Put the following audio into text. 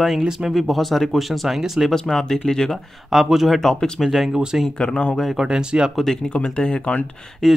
English में भी बहुत सारे क्वेश्चंस आएंगे, सिलेबस में आप देख लीजिएगा, आपको जो है टॉपिक्स मिल जाएंगे, उसे ही करना होगा। अकाउंटेंसी आपको देखने को मिलते हैं, अकाउंट।